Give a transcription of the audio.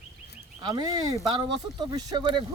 আমি 12 বছর তো বিশ্ব করে।